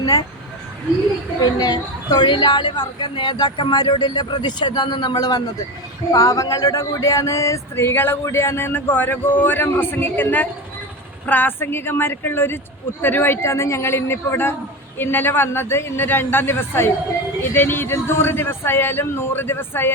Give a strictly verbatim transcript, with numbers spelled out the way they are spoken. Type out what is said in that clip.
പിന്നെ തൊഴിലാളി വർഗ നേതാക്കന്മാരോടുള്ള പ്രതിഷേധമാണ് നമ്മൾ വന്നത്. പാവങ്ങളുടെ കൂടെയാണ്, സ്ത്രീകളെ കൂടെയാണ് എന്ന് ഘോരഘോരം പ്രസംഗിക്കുന്ന പ്രാസംഗികന്മാർക്കുള്ള ഒരു ഉത്തരവായിട്ടാണ് ഞങ്ങൾ ഇന്നിപ്പോൾ ഇവിടെ ഇന്നലെ വന്നത്. ഇന്ന് രണ്ടാം ദിവസമായി. ഇതിനി ഇരുന്നൂറ് ദിവസമായാലും നൂറ് ദിവസമായാലും.